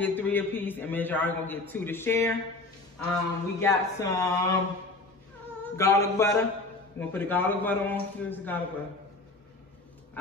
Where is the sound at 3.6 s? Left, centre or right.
Centre.